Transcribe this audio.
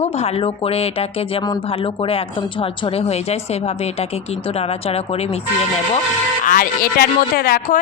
ভালো করে এটাকে যেমন ভালো করে একদম ঝরঝরে হয়ে যায় সেভাবে এটাকে কিন্তু নাড়াচাড়া করে মিশিয়ে নেব। আর এটার মধ্যে দেখো।